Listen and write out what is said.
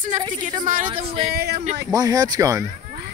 Enough to get him out of the way. I'm like, My hat's gone.